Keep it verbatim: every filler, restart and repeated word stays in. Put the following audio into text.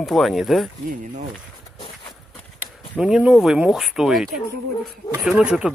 Плане, да? Не, не новый. Ну не новый, мог стоить. Но все равно что-то.